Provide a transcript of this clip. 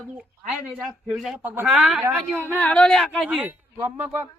હું આય નહીં દાડા ફેરવી નાખે પગ પગ. હા, આકાજી, હમણાં હાલો લે આકાજી. ગામમાં કોક.